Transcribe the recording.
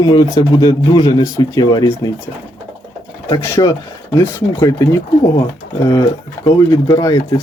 Думаю, це буде дуже несуттєва різниця. Так що не слухайте нікого, коли відбираєте.